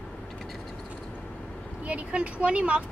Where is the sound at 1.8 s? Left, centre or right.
Right.